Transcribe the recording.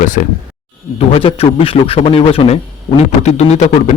কংগ্রেসে। 2024 লোকসভা নির্বাচনে উনি প্রতিদ্বন্দ্বিতা করবেন।